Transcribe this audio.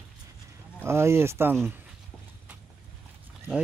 Ahí están.